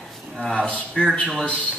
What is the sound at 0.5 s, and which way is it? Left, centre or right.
Speech, centre.